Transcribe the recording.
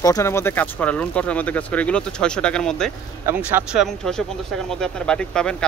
কটনের মধ্যে কাজ করা, লোন কটনের মধ্যে কাজ করা, এগুলো হচ্ছে 600 টাকার মধ্যে এবং 700 এবং 650 টাকার মধ্যে আপনারা বাটিক পাবেন।